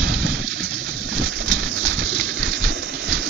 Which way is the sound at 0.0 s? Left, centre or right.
Right.